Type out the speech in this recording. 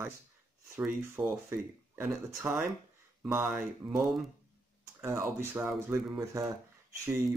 3-4 feet. And at the time, my mum, obviously I was living with her, she